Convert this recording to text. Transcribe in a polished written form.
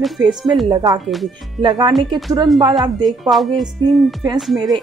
Face में लगा के भी। लगाने के तुरंत बाद आप देख पाओगे स्किन फ्रेंड्स मेरे।